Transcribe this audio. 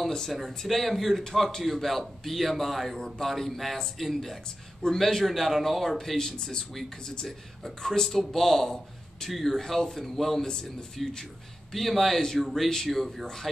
Wellness Center, and today I'm here to talk to you about BMI, or Body Mass Index. We're measuring that on all our patients this week because it's a crystal ball to your health and wellness in the future. BMI is your ratio of your height.